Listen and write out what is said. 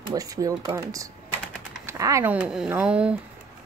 With real guns. I don't know.